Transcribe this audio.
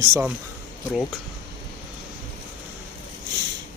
Nissan Rogue.